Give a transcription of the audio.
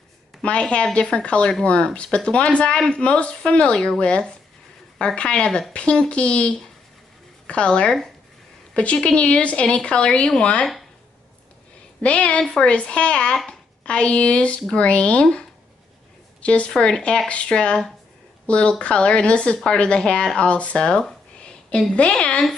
might have different colored worms, but the ones I'm most familiar with are kind of a pinky color, but you can use any color you want. Then for his hat, I used green just for an extra little color, and this is part of the hat also. And then